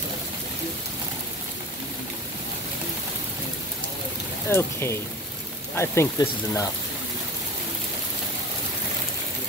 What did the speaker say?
Okay, I think this is enough.